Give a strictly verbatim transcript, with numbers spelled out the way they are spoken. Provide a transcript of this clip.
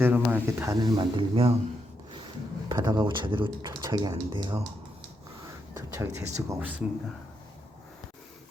대로만 이렇게 단을 만들면 바닥하고 제대로 접착이 안 돼요. 접착이 될 수가 없습니다.